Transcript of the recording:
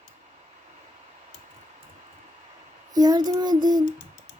Yardım edin.